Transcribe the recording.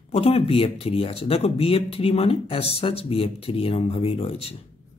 প্রথমে BF3 আছে, দেখো BF3 মানে as such BF3 এরমভাবেই রয়েছে।